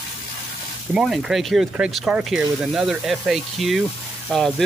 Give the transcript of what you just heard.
Good morning, Craig here with Craig's Car Care with another FAQ.